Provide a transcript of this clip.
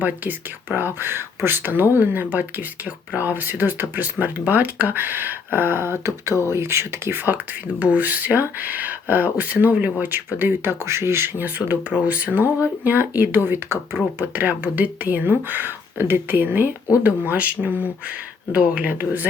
Батьківських прав, про встановлення батьківських прав, свідоцтво про смерть батька. Тобто, якщо такий факт відбувся, усиновлювачі подають також рішення суду про усиновлення і довідка про потребу дитини у домашньому догляду.